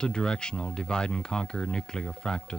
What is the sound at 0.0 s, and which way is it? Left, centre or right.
Speech, centre.